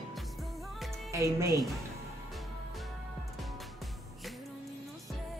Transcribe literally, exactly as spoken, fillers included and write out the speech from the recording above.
Amen.